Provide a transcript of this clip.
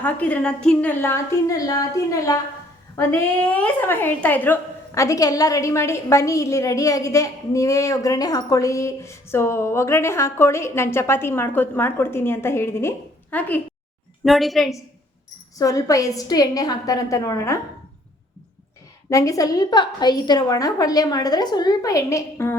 ಹಾಕಿದ್ರೆ ನಾನು ತಿನ್ನಲ್ಲ ತಿನ್ನಲ್ಲ ತಿನ್ನಲ್ಲ ಒಂದೇ ಸಮ ಹೇಳ್ತಾಯಿದ್ರು. ಅದಕ್ಕೆ ಎಲ್ಲ ರೆಡಿ ಮಾಡಿ ಬನ್ನಿ, ಇಲ್ಲಿ ರೆಡಿಯಾಗಿದೆ, ನೀವೇ ಒಗ್ಗರಣೆ ಹಾಕ್ಕೊಳ್ಳಿ. ಸೊ ಒಗ್ಗರಣೆ ಹಾಕ್ಕೊಳ್ಳಿ, ನಾನು ಚಪಾತಿ ಮಾಡ್ಕೊಡ್ತೀನಿ ಅಂತ ಹೇಳಿದ್ದೀನಿ. ಹಾಕಿ ನೋಡಿ ಫ್ರೆಂಡ್ಸ್, ಸ್ವಲ್ಪ ಎಷ್ಟು ಎಣ್ಣೆ ಹಾಕ್ತಾರಂತ ನೋಡೋಣ. ನನಗೆ ಸ್ವಲ್ಪ ಈ ಥರ ಒಣ ಪಲ್ಯ ಮಾಡಿದ್ರೆ ಸ್ವಲ್ಪ ಎಣ್ಣೆ.